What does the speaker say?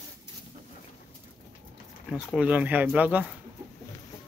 Născut de la Mihai Blaga.